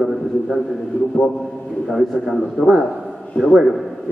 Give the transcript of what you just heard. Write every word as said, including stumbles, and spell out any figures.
Representante del grupo que encabeza Carlos Tomás. Pero bueno.